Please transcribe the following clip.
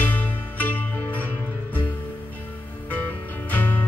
(no speech)